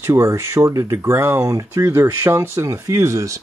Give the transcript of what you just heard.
Two are shorted to ground through their shunts and the fuses.